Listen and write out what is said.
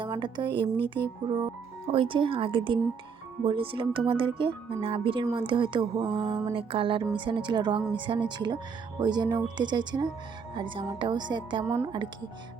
জামাটা তো এমনিতেই পুরো ওই যে আগের দিন বলেছিলাম তোমাদেরকে, মানে আবিরের মধ্যে হয়তো মানে কালার মেশানো ছিল, রং মেশানো ছিল, ওই জন্য উঠতে চাইছে না। আর জামাটাও সে তেমন আর কি।